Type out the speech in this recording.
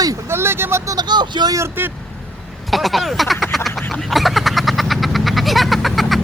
Pagdali kay mato nako. Show your teeth. Faster.